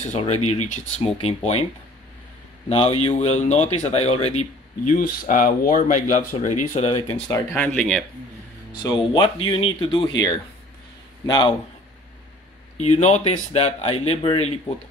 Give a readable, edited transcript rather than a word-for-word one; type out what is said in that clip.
Has already reached its smoking point. Now you will notice that I already wore my gloves already so that I can start handling it. So what do you need to do here? Now, you notice that I liberally put